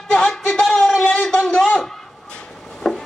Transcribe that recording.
ಹಚ್ಚಿ ದರವರನ್ನು ಎಳೆದು ತಂದು.